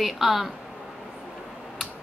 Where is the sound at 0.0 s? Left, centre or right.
Centre.